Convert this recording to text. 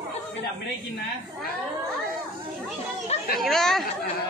ไม่ดับไม่ได้กินนะ อีกแล้ว